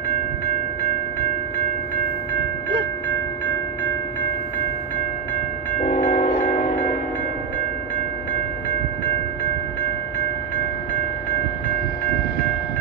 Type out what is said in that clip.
(no speech)